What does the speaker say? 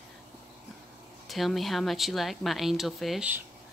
Tell me how much you like my angelfish.